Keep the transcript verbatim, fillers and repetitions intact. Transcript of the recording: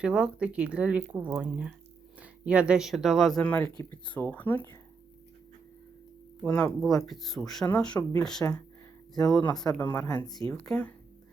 Профілактики, для лікування. Я дещо дала земельки підсохнуть. Вона була підсушена, щоб більше взяло на себе марганцівки.